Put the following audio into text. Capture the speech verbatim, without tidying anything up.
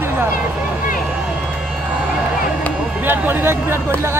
विराट कोहली देख, विराट कोहली लगा।